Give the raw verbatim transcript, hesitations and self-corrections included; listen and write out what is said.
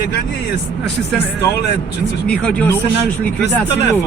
Nie jest Znaczy, scen- pistolet czy coś. Mi chodzi o scenariusz Nóż, to jest likwidacji. Telefon.